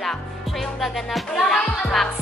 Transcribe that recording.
Siya yung gaganap bilang Max.